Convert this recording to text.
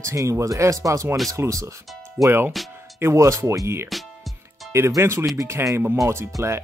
Was an Xbox One exclusive. Well, it was for a year. It eventually became a multiplat.